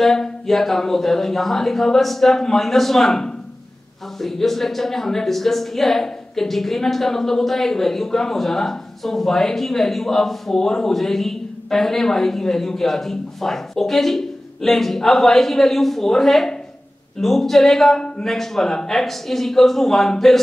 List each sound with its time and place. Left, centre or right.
0.0 s a woman's voice: centre
17.9 s speech: left
18.2 s a woman's voice: centre